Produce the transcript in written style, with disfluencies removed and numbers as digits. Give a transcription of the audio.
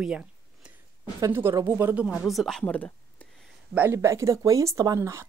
يعني. فانتوا جربوه برده مع الرز الأحمر ده. بقلب بقى كده كويس. طبعا أنا.